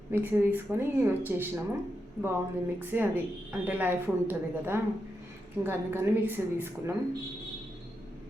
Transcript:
Mixie తీసుకొని వచ్చేసినాము. బాగుంది మిక్సీ అది, అంటే లైఫ్ ఉంటుంది కదా, ఇంకా అందుకని మిక్సీ తీసుకున్నాం.